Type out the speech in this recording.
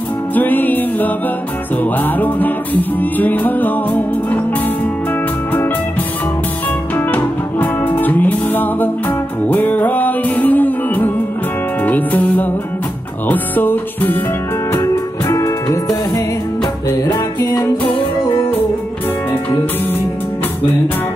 Dream lover, so I don't have to dream alone. Dream lover, where are you? With a love oh so true, with a hand that I can hold and feel you when I.